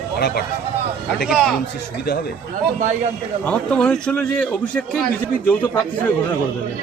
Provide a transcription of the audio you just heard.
কারা প্রার্থী, এটা কি টিএমসির সুবিধা হবে? আমার তো মনে হচ্ছিল যে অভিষেককে বিজেপি যৌথ প্রার্থী হিসেবে ঘোষণা করে দেবে।